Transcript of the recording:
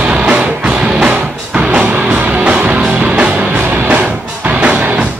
(no speech)